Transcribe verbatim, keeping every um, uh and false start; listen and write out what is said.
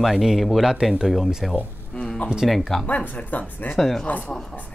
前に僕ラテンというお店をいちねんかん。前もされてたんですね。そう。